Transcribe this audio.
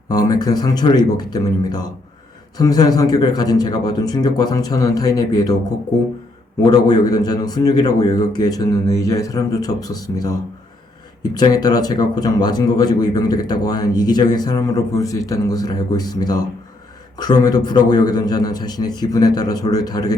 마음에 큰 상처를 입었기 때문입니다. 섬세한 성격을 가진 제가 받은 충격과 상처는 타인에 비해 더욱 컸고 뭐라고 여기던 자는 훈육이라고 여겼기에 저는 의지할 사람조차 없었습니다. 입장에 따라 제가 고작 맞은 거 가지고 입양되겠다고 하는 이기적인 사람으로 보일 수 있다는 것을 알고 있습니다. 그럼에도 부라고 여기던 자는 자신의 기분에 따라 저를 다르게